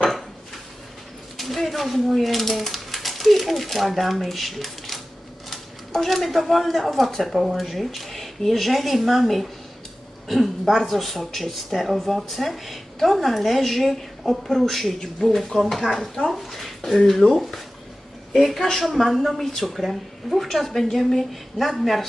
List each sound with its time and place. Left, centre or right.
1.4 s speech: centre
15.6 s speech: centre
15.9 s speech: centre
16.3 s speech: centre